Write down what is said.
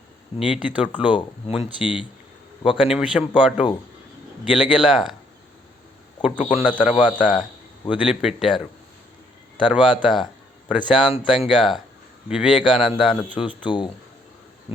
నీటి తొట్టిలో ముంచి ఒక నిమిషం పాటు గిలగిలా కొట్టుకున్న తర్వాత వదిలిపెట్టారు. తర్వాత ప్రశాంతంగా వివేకానందాను చూస్తూ.